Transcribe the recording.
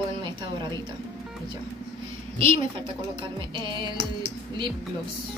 Ponerme esta doradita y ya. Y me falta colocarme el lip gloss.